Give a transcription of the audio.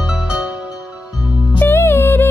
तेरे।